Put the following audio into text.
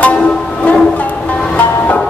(no speech)